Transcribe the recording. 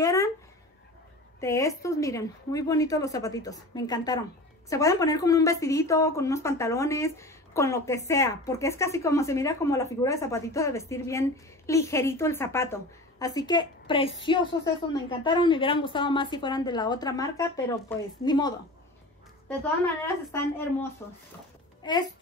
Quieran. De estos, miren, muy bonitos los zapatitos, me encantaron. Se pueden poner con un vestidito, con unos pantalones, con lo que sea, porque es casi como se mira como la figura de zapatito de vestir, bien ligerito el zapato. Así que preciosos estos, me encantaron. Me hubieran gustado más si fueran de la otra marca, pero pues ni modo. De todas maneras están hermosos.